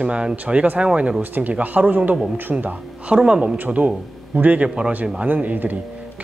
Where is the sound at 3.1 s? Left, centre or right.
Centre.